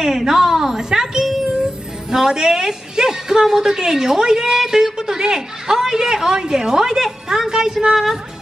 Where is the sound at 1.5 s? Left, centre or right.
Right.